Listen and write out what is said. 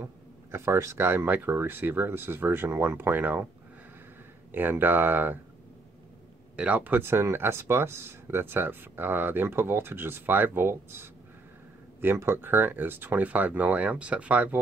FrSky micro receiver. This is version 1.0, and it outputs an S-bus that's at the input voltage is 5 volts. The input current is 25 milliamps at 5